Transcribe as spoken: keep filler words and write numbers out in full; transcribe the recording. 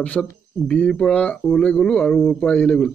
তাৰপিছত বিৰ পৰা অ'লৈ গ'লোঁ আৰু অ'ৰ পৰা এলৈ গ'লোঁ।